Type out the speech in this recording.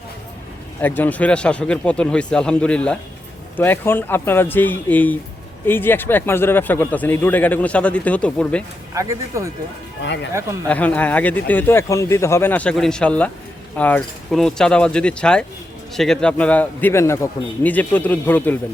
একজন স্বৈরা শাসকের পতন হয়েছে আলহামদুলিল্লাহ। তো এখন আপনারা যেই এই যে এক মাস ধরে ব্যবসা করতেছেন, এই রোডে ঘাটে কোনো চাঁদা দিতে হতো পূর্বে? আগে দিতে হইতো, এখন না। এখন হ্যাঁ, আগে দিতে হতো, এখন দিতে হবে না আশা করি ইনশাল্লাহ। আর কোনো চাঁদাবাজ যদি চায় সেক্ষেত্রে আপনারা দিবেন না কখনোই, নিজে প্রতিরোধ গড়ে তুলবেন।